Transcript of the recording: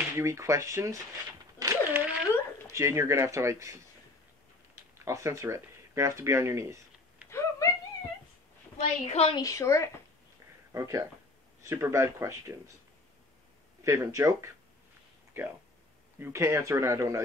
Interviewee questions. Jaiden, you're gonna have to, like, I'll censor it. You're gonna have to be on your knees. Oh, my knees. Why, you calling me short? Okay. Super bad questions. Favorite joke? Go. You can't answer it, I don't know.